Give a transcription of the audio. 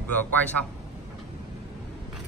Vừa quay xong.